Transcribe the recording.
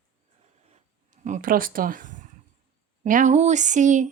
Просто м'ягусі.